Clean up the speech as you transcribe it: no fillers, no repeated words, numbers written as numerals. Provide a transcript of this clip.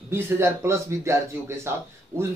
20,000 plus विद्यार्थियों के साथ उन।